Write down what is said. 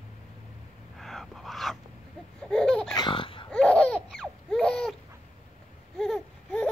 Baba.